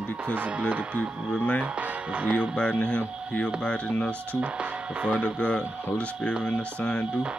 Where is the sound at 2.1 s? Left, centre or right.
Right.